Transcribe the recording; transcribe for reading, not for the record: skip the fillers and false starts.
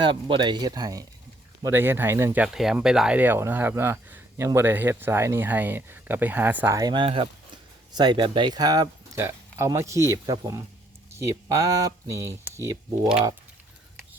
ครับบ่ได้เฮ็ดให้ บ่ได้เฮ็ดให้เนื่องจากแถมไปหลายแล้วนะครับเนาะยังบ่ได้เฮ็ดสายนี่ให้ก็ไปหาสายมาครับ ใส่แบบใดครับจะเอามาคีบครับผมคีบปั๊บนี่คีบบวก